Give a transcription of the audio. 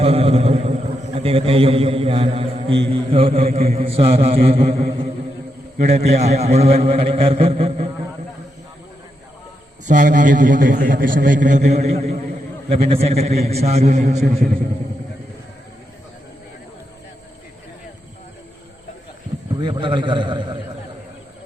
നൽകുന്നു. അദ്ദേഹത്തെയും ഞാൻ ഈ യോഗത്തിലേക്ക് സ്വാഗതം ചെയ്യുന്നു. ഇവിടെ എത്തിയ മുഴുവൻ കളിക്കാർക്കും സ്വാഗതം ചെയ്തുകൊണ്ട് അധ്യക്ഷം വഹിക്കുന്നതിന് വേണ്ടി ക്ലബിന്റെ സെക്രട്ടറി ഷാരുവിനെ ക്ഷണിക്കുന്നു. പ്രിയപ്പെട്ട കളിക്കാരെ.